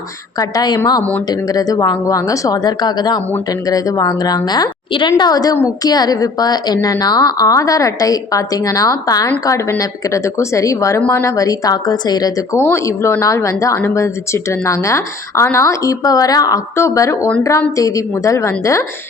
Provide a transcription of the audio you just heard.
கட்டாயமாக அமௌண்ட்டுங்கிறது வாங்குவாங்க. ஸோ அதற்காக தான் அமௌண்ட்டுங்கிறது வாங்குறாங்க. இரண்டாவது முக்கிய அறிவிப்பு என்னென்னா, ஆதார் அட்டை பார்த்திங்கன்னா பேன் கார்டு விண்ணப்பிக்கிறதுக்கும் சரி, வருமான வரி தாக்கல் செய்கிறதுக்கும் இவ்வளோ நாள் வந்து அனுமதிச்சிட்டு இருந்தாங்க. ஆனால் இப்போ வர அக்டோபர் 1ஆம் தேதி முதல் வந்து